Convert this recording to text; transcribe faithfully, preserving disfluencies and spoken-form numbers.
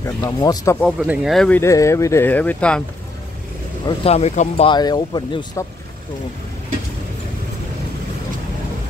Got more stuff opening every day, every day, every time. Every time we come by, they open new stuff. So.